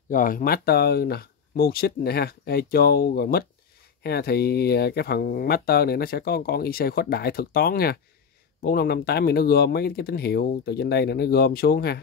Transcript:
Rồi master nè, music nè ha, echo rồi mic ha. Thì cái phần master này nó sẽ có con IC khuếch đại thuật toán ha. 4558 thì nó gom mấy cái tín hiệu từ trên đây là nó gom xuống ha.